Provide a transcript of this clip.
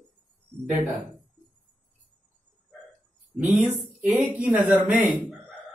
debtor. Means A की नजर में।